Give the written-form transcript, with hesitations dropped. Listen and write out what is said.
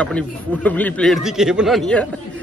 अपनी प्लेट दी केह् बनानी ऐ।